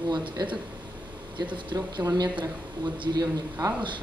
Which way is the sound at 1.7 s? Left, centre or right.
Right.